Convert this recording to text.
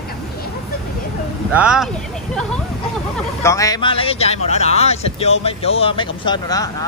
Đó. Còn em á lấy cái chai màu đỏ đỏ xịt vô mấy chỗ mấy cọng sên rồi đó.